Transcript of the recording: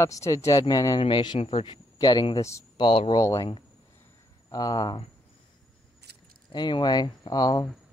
Ups to Deadman Animation for getting this ball rolling. Anyway, I'll